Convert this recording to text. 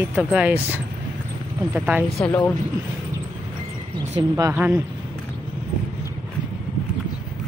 Ito guys, punta tayo sa loob ng simbahan.